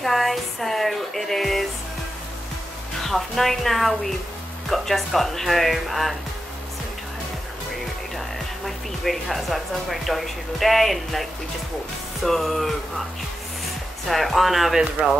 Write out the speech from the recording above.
Guys, so it is 9:30 now. We've just gotten home and I'm so tired. I'm really, really tired. My feet really hurt as well because I was wearing doggy shoes all day and like we just walked so much. So Arnav is